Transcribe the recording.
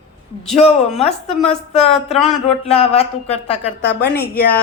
જો મસ્ત મસ્ત ત્રણ રોટલા વાતું કરતા કરતા બની ગયા.